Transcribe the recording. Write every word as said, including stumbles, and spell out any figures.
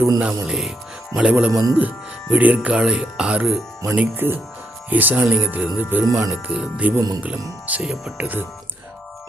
திருவண்ணாமலையை மலைவலம் வந்து விடியற்காலை ஆறு மணிக்கு ஈசானலிங்கத்திலிருந்து பெருமானுக்கு தீபமங்கலம் செய்யப்பட்டது.